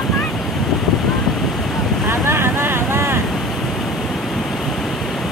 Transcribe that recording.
行啦行啦行啦！